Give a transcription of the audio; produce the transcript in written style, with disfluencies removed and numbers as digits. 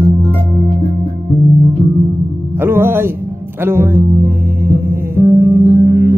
Allo ay, allo ay.